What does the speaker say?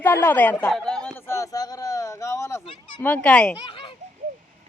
चालला होता यांचा. टायमाला सागर गावाला असेल. मग काय?